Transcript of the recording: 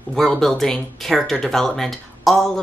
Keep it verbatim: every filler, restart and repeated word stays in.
World building, character development, all of